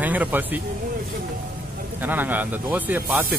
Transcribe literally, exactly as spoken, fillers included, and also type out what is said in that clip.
பயங்கர பசி. ஏன்னா நாங்கள் அந்த தோசையை பார்த்து.